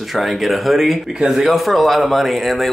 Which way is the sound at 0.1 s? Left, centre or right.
Centre.